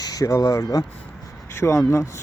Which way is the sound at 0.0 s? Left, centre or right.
Left.